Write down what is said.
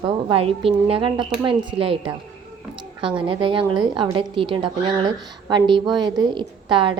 അപ്പോൾ വഴി പിന്നെ കണ്ടപ്പോൾ മനസ്സിലായിട്ടാണ്. അങ്ങനെ അത് ഞങ്ങൾ അവിടെ എത്തിയിട്ടുണ്ട്. അപ്പോൾ ഞങ്ങൾ വണ്ടി പോയത് ഇത്താടെ.